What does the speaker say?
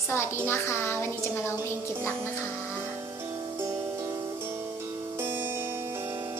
สวัสดีนะคะ วันนี้จะมาร้องเพลงเก็บรักนะคะ